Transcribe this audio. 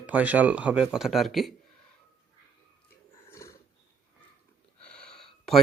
ফয়সাল হবে কথাটা আর কি।